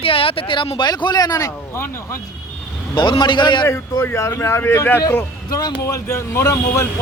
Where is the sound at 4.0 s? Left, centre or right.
Left.